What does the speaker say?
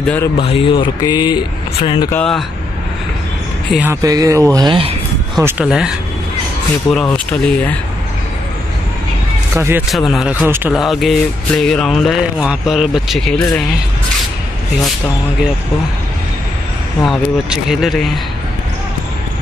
इधर भाई और के फ्रेंड का यहाँ पे वो है हॉस्टल है, ये पूरा हॉस्टल ही है, काफ़ी अच्छा बना रखा हॉस्टल। आगे प्लेग्राउंड है, वहाँ पर बच्चे खेल रहे हैं, दिखाता हूँ आगे आपको, वहाँ पे बच्चे खेल रहे हैं।